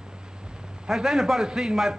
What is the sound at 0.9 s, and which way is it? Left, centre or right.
Speech, centre.